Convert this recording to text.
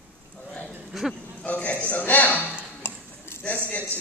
All right? Okay, so now, let's get to